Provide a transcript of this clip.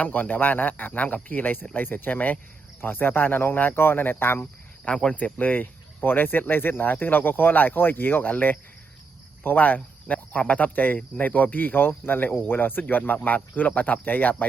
ำก่อนแต่ว่านะอาบน้ำกับพี่อะไรเสร็จอะไรเสร็จใช่ไหมถอดเสื้อผ้านะน้องนะก็นั่นแหละตามคอนเซปต์เลย พอได้เซ็ตได้เซ็ตนะซึ่งเราก็ข้อไลน์ข้อไอจีเขากันเลย เพราะว่าความประทับใจในตัวพี่เขานั่นเลยโอ้โหเราสุดยอดมากๆคือเราประทับใจอยากไป